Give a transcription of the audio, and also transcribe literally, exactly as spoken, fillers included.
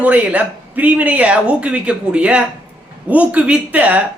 முறையில பிரிவினையை ஊக்குவிக்கக்கூடிய, ஊக்குவித்த.